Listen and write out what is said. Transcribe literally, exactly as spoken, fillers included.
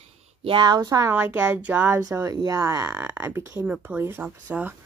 Yeah, I was trying to like get a job, so yeah, I became a police officer.